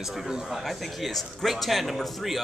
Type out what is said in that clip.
I think he is. Great 10, number 3.